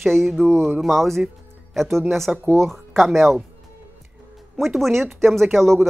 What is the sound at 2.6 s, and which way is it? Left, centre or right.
Speech, centre.